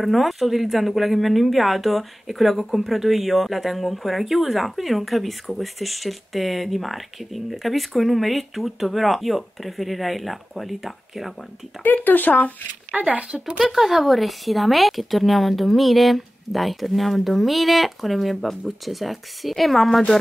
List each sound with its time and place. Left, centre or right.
0.0 s speech: centre
11.8 s speech: left
12.9 s speech: right
13.6 s speech: centre